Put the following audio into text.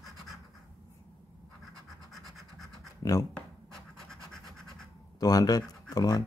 No. 200, come on.